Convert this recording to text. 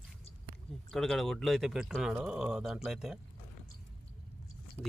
ఇక్కడ ఒడ్లు అయితే పెట్టున్నాడు దాంట్లో అయితే.